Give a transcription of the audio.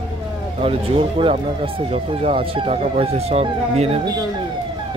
তাহলে জোর করে আপনার কাছ থেকে যত যা আছে টাকা পয়সা সব নিয়ে নেবে।